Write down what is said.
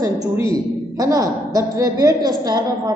Century, है ना। The Tribute style of.